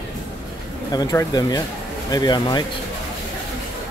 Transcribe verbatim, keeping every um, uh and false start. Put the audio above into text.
Haven't tried them yet. Maybe I might.